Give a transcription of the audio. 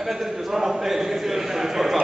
Petri,